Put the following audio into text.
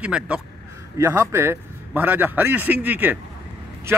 कि मैं डॉक्टर यहाँ पे महाराजा हरि सिंह जी के।